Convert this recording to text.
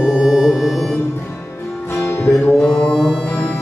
If it was.